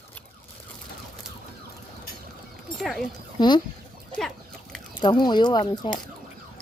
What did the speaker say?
แซ่บอยู่ หืม แซ่บ ก็หูอยู่ว่ามันแซ่บ